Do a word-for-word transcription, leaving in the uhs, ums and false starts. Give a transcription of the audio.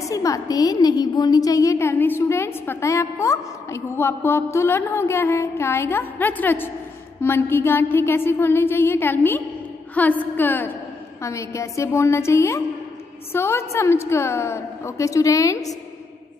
ऐसी बातें नहीं बोलनी चाहिए। Tell me students, पता है आपको? I hope आपको अब तो लर्न हो गया है। क्या आएगा? रच रच। मन की गांठें कैसे खोलनी चाहिए? टेल मी, हंसकर। हमें कैसे बोलना चाहिए? सोच समझकर। Okay students.